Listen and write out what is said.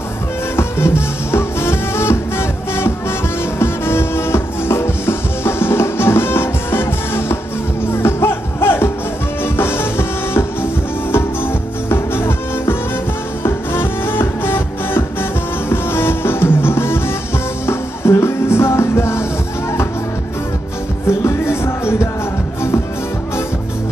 Feliz Navidad. Feliz Navidad.